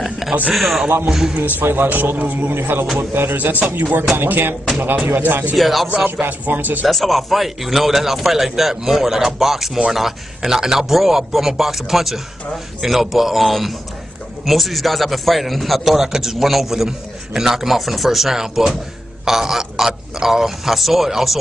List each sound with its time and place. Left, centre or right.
0.0 s a sound: centre
0.5 s a man's voice: centre
1.3 s a man's voice: right
5.6 s a man's voice: centre
6.2 s a man's voice: right
6.9 s a man's voice: centre